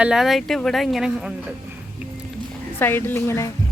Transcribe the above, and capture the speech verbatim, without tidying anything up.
അല്ലാതായിട്ട് ഇവിടെ ഇങ്ങനെ ഉണ്ട്, സൈഡിലിങ്ങനെ.